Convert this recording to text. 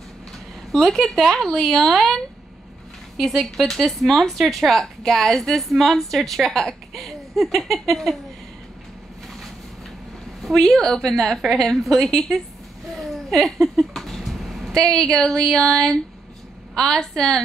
Look at that, Leon. He's like, but this monster truck, guys, this monster truck. Will you open that for him, please? There you go, Leon. Awesome.